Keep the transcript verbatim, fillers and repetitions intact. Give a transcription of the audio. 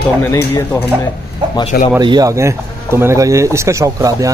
तो हमने नहीं लिए, तो हमने माशाल्लाह हमारे ये आ गए हैं, तो मैंने कहा ये इसका शौक करा दें।